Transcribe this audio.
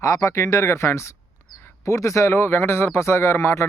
ఆ పక్క ఎన్టీఆర్ గారు ఫ్రెండ్స్. పూర్తి స్థాయిలో వెంకటేశ్వర ప్రసాద్ గారు మాట్లాడిన.